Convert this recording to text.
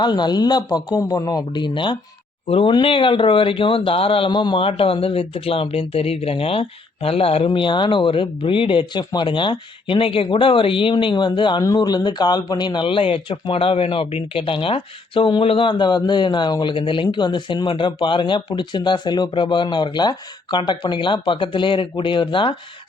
நல்லா பக்குவம் பண்ணோம் அப்படின்னா ஒரு 1.25 ரூபா வரைக்கும் தாராளமாக மாட்டை வந்து விற்றுக்கலாம் அப்படின்னு தெரிவிக்கிறேங்க. நல்ல அருமையான ஒரு ப்ரீட் ஹெச்எஃப் மாடுங்க. இன்றைக்கி கூட ஒரு ஈவினிங் வந்து அன்னூர்லேருந்து கால் பண்ணி நல்ல ஹெச்எஃப் மாடாக வேணும் அப்படின்னு கேட்டாங்க. ஸோ உங்களுக்கும் அந்த வந்து நான் உங்களுக்கு இந்த லிங்க் வந்து சென்ட் பண்ணுறேன், பாருங்கள். பிடிச்சிருந்தா செல்வ பிரபாகரன் அவர்களை காண்டாக்ட் பண்ணிக்கலாம். பக்கத்துலேயே இருக்கக்கூடியவர் தான்.